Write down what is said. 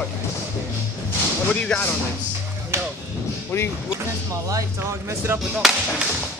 What do you got on this? Yo. What do you? That's my life, dog. Messed it up with all.